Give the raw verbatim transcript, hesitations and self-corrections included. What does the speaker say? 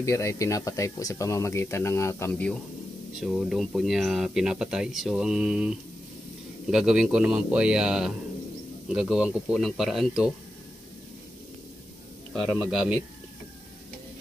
Ay pinapatay po sa pamamagitan ng uh, kambyo. So doon po niya pinapatay. So ang gagawin ko naman po ay uh, gagawan ko po ng paraan to para magamit.